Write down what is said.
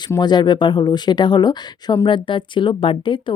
মজার ব্যাপার হলো, সেটা হলো সম্রাটদার ছিল বার্থডে। তো।